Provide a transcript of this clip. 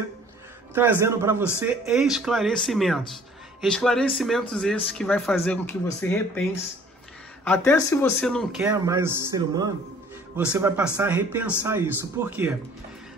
Trazendo para você esclarecimentos. Esclarecimentos esses que vai fazer com que você repense. Até se você não quer mais esse ser humano, você vai passar a repensar isso. Por quê?